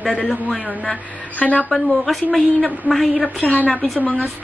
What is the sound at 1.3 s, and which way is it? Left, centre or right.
Speech, left.